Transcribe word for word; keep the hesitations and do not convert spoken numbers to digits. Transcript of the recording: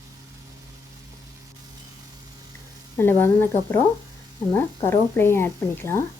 நல்லா வதங்கினதுக்கப்புறம் நம்ம கருவேப்பிலையும் ஆட் பண்ணிக்கலாம்.